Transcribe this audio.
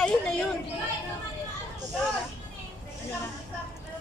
Ayun na yun. Ano na?